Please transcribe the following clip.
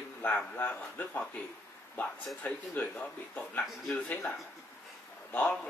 Làm ra ở nước Hoa Kỳ, bạn sẽ thấy cái người đó bị tội nặng như thế nào. Đó.